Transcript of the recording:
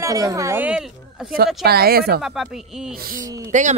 Para eso. 180 Fueron, papi, y Téngame.